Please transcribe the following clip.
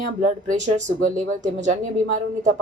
Blood pressure, sugar level તેમજ અન્ય બીમારીઓની તપાસ.